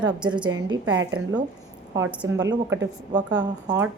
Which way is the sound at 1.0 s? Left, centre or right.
Right.